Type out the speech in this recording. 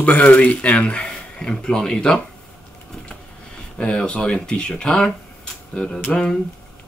Så behöver vi en plan yta. Och så har vi en t-shirt här.